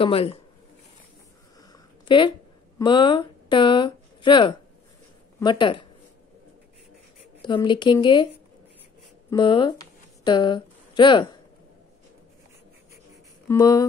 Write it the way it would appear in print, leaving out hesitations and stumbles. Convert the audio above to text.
कमल। फिर म ट र मटर, तो हम लिखेंगे म ट र। म।